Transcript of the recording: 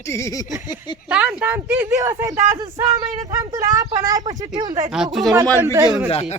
थांब थांब, 30 दिवस आहेत अजून, 6 महिने थांब, तुला आपण आयपाशी ठेवून जायचं. हा, तुझा रुमाल बी घेऊन जा. म्हणते.